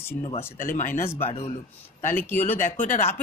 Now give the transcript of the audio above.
চিহ্ন বসে, তাহলে -12 হলো। তাহলে কী হলো দেখো, এটা রাফে।